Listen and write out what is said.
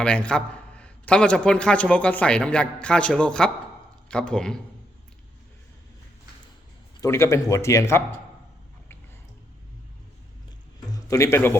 แมลงครับ ถ้าเราจะพ่นฆ่าเชื้อโรคก็ใส่น้ำยาฆ่าเชื้อโรคครับ ครับผม ตรงนี้ก็เป็นหัวเทียนครับ ตัวนี้เป็นระบบ